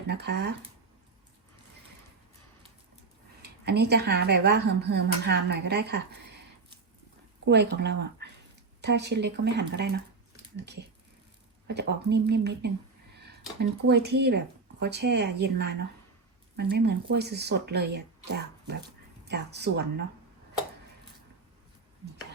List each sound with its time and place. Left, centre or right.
0.1 s speech: right
3.4 s speech: right
7.4 s speech: right